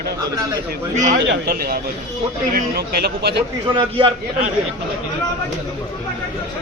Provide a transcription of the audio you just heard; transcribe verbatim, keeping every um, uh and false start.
વીસ, ચોત્રીસ, ચોત્રીસો ને અગિયાર.